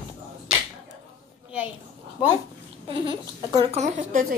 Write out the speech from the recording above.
E aí? Bom? Uhum. Agora come esses dois aí.